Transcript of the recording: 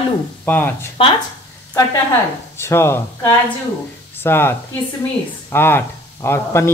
आलू 5, 5, कटहल 6, काजू 7, किशमिश 8 और पनीर।